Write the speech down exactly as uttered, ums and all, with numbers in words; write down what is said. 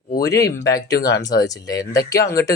ഒരു ഇമ്പാക്റ്റും കാണാൻ സാധിച്ചില്ല. എന്തൊക്കെയോ അങ്ങോട്ട്.